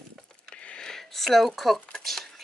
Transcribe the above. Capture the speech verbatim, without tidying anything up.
Slow cooked.